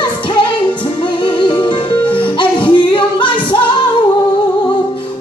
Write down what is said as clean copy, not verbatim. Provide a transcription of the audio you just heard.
Came to me and healed my soul.